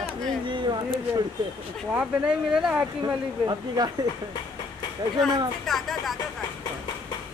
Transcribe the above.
जी वहाँ पे नहीं मिले ना हाकिम अली पे। आपकी गाड़ी कैसे मैम? दादा दादा।